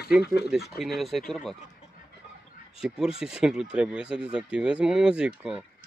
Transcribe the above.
Simplu, deci câinele ăsta e turbat. Și pur și simplu trebuie să dezactivez muzica.